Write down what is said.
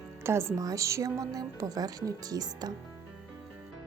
Та змащуємо ним поверхню тіста.